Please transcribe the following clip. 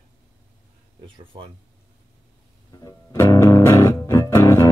Just for fun.